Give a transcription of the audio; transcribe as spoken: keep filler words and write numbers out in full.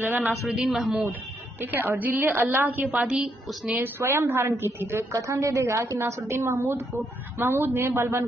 जाएगा नासिरुद्दीन महमूद, ठीक है। और जिल्ले अल्लाह की उपाधि उसने स्वयं धारण की थी। तो एक कथन दे देगा कि नासिरुद्दीन महमूद को महमूद ने बलबन।